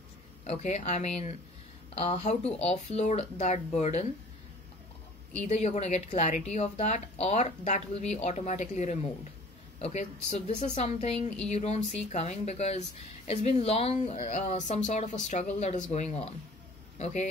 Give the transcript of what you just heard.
Okay, I mean, how to offload that burden. Either you're going to get clarity of that, or that will be automatically removed. Okay, so this is something you don't see coming because it's been long, some sort of a struggle that is going on. Okay.